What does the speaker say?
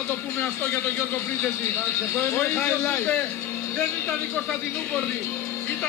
Το πούμε αυτό για τον Γιώργο Πρίντεζη. Ο ίδιος είπε, δεν ήταν η Κωνσταντινούπολη. Ήταν